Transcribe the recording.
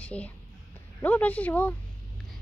Și nu vă place ceva?